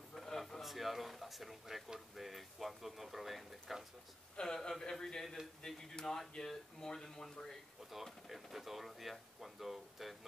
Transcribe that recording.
¿Han considerado hacer un récord de cuándo no proveen descansos? Of every day that you do not get more than one break? O de todos los días cuando ustedes no